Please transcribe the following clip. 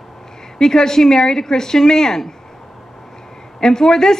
Because she married a Christian man. And for this